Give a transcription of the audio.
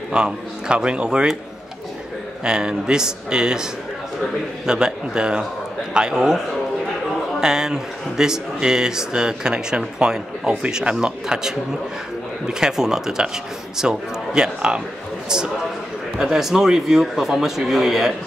covering over it, and this is the back, the I/O, and this is the connection point of which I'm not touching. Be careful not to touch. So yeah, there's no review, performance review yet.